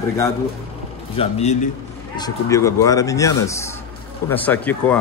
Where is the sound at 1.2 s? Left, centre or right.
Centre.